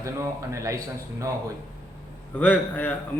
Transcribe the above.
સાધનો અને લાઇસન્સ ન હોય. હવે.